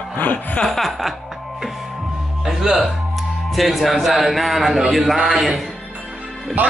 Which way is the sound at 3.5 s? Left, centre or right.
Centre.